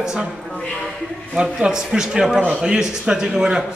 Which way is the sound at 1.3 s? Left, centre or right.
Centre.